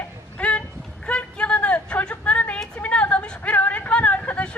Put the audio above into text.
Dün 40 yılını çocukların eğitimine adamış bir öğretmen arkadaşım.